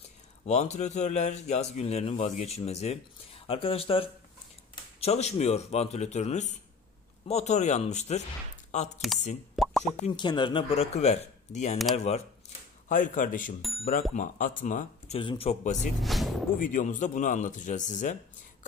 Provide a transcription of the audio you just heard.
Vantilatörler yaz günlerinin vazgeçilmezi. Arkadaşlar, çalışmıyor vantilatörünüz. Motor yanmıştır. At gitsin. Çöpün kenarına bırakıver diyenler var. Hayır kardeşim, bırakma, atma. Çözüm çok basit. Bu videomuzda bunu anlatacağız size.